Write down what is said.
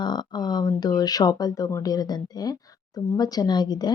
ಒಂದು ಶಾಪಲ್ಲಿ ತೊಗೊಂಡಿರೋದಂತೆ. ತುಂಬ ಚೆನ್ನಾಗಿದೆ.